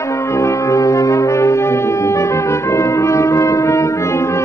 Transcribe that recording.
(no speech)